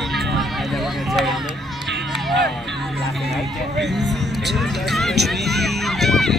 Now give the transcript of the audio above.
And then we're gonna tear down it. Laughing out.